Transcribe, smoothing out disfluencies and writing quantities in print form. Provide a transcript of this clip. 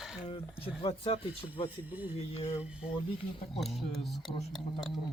Чи 20-й, чи 22-й, бо літній також з хорошим протектором.